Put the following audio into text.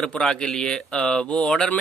त्रिपुरा के लिए। वो ऑर्डर में।